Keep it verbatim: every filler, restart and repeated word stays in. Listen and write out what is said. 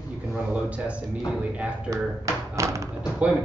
You can run a load test immediately after um, a deployment.